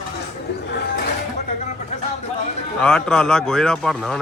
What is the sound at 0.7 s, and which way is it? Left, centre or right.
Speech, left.